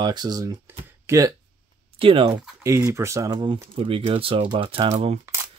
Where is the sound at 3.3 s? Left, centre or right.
Right.